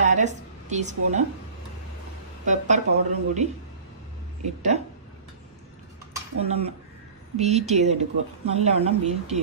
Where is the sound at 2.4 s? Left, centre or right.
Right.